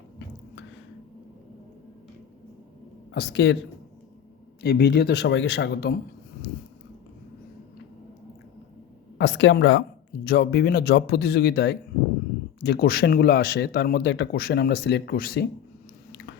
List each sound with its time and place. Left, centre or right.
3.2 s speech: left
4.6 s speech: left
9.1 s speech: left